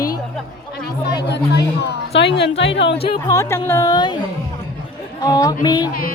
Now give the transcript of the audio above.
อันนี้สร้อยเงินสร้อยทอง สร้อยเงินสร้อยทองชื่อเพราะจังเลย อ๋อ มี